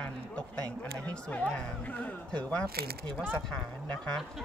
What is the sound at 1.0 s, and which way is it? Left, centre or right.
Speech, centre.